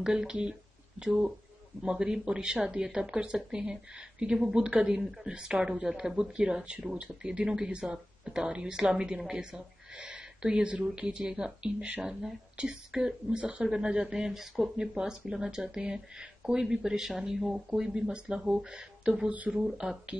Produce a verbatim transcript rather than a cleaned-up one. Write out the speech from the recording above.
मंगल की जो मगरिब और इशा आती है तब कर सकते हैं, क्योंकि वो बुध का दिन स्टार्ट हो जाता है, बुध की रात शुरू हो जाती है। दिनों के हिसाब बता रही हूँ, इस्लामी दिनों के हिसाब। तो ये ज़रूर कीजिएगा इंशाअल्लाह। जिसके मुसख्खर करना चाहते हैं, जिसको अपने पास बुलाना चाहते हैं, कोई भी परेशानी हो, कोई भी मसला हो, तो वो ज़रूर आपकी।